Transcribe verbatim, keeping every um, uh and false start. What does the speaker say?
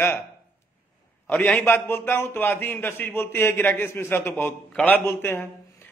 और यही बात बोलता हूं तो आधी इंडस्ट्रीज बोलती है कि राकेश मिश्रा तो बहुत कड़ा बोलते हैं।